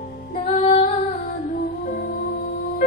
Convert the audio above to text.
なの。